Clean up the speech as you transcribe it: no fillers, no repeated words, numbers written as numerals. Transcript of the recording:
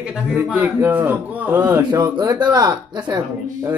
Licik, oh, sok teh lah, kasep.